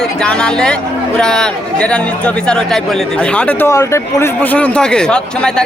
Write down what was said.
জানালে ওরা যেটা ন্যায্য বিচার ওইটাই বলে দিবে। হাটে তো all time police প্রশাসন থাকে। সব সময়।